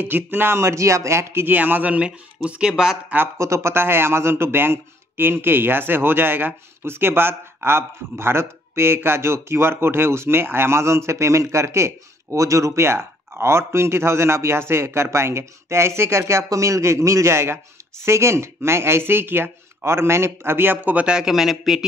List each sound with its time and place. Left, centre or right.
0.0 s speech: right; by 3.0 s centre
3.3 s speech: right; by 21.8 s centre